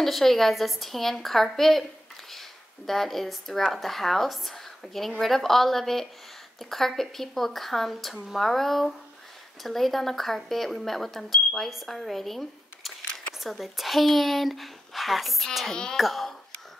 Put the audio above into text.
To show you guys this tan carpet that is throughout the house. We're getting rid of all of it. The carpet people come tomorrow to lay down the carpet. We met with them twice already. So the tan has to go.